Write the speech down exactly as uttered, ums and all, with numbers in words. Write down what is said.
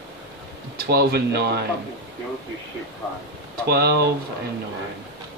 twelve and nine. Fucking skills, you shit cunt. twelve and nine.